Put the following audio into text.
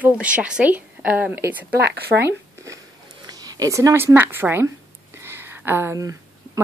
All the chassis, it's a black frame. It's a nice matte frame. My